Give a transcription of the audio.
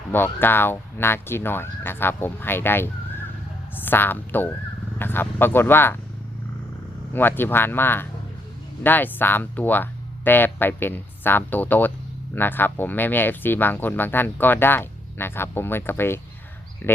บอกกล่าวนาคีน้อยนะครับผมให้ได้ 3 ตัวนะครับ ปรากฏว่า งวดที่ผ่านมา ได้ 3 ตัวแต่ไปเป็น 3 ตัวโต๊ดนะครับผมแม่แม่ FC บางคนบางท่านก็ได้นะครับ ผมเหมือนกับไป